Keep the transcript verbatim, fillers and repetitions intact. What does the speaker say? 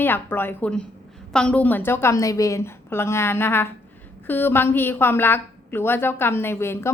อยากปล่อยคุณ ฟังดูเหมือนเจ้ากรรมนายเวรพลังงานนะคะ คือบางทีความรักหรือว่าเจ้ากรรมนายเวรก็